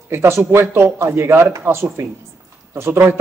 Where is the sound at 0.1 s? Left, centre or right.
Right.